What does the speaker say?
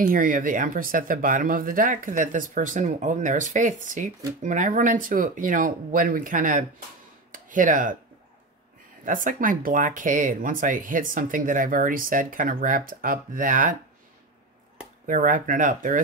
Here you have the Empress at the bottom of the deck that this person, oh, and there's faith. See, when I run into, you know, when we kind of hit a, that's like my blockade. Once I hit something that I've already said, kind of wrapped up that, we're wrapping it up. There